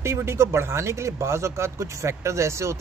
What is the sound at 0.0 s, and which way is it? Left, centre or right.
Speech, right.